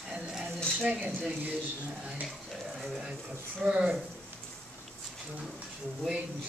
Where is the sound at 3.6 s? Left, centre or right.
Centre.